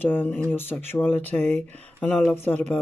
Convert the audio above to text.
In your sexuality, and I love that about